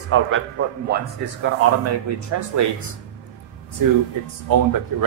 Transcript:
A red button once, it's going to automatically translate to its own.